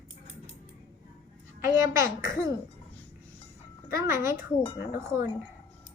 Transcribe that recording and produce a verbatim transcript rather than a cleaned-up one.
ไอจะแบ่งครึ่ง ต้องแบ่งให้ถูกนะทุกคน